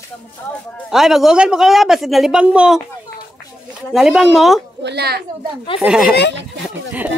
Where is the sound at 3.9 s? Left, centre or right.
Centre.